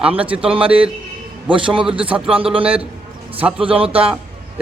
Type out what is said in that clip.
আমরা চিতলমারীর বৈষম্য বিরোধী ছাত্র আন্দোলনের ছাত্র জনতা।